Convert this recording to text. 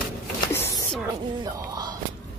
Bismillah.